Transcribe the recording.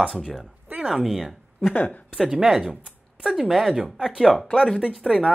Passam de ano. Tem na minha. Precisa de médium? Precisa de médium. Aqui, ó, clarividente treinado.